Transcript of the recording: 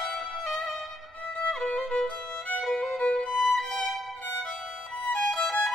(no speech)